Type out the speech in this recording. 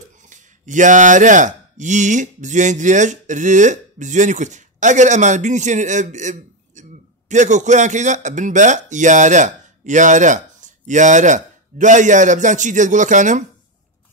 یارە، ی بزوێنی درێژ، ر بزوێنی کورت. ئەگەر ئەمان بینیسێن پێکەوە کۆیان کەینە بن بە یارە، یارە، یارە. دوای یارە بزان چی دێت گوڵەکانم؟